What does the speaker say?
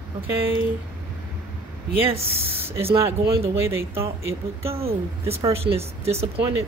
Okay? Yes, it's not going the way they thought it would go. This person is disappointed.